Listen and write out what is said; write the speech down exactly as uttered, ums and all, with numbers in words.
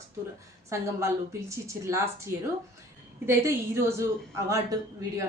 సంఘం వాళ్ళు పిలిచి ఇచ్చారు లాస్ట్ ఇయర్. ఇదైతే ఈరోజు అవార్డు వీడియో.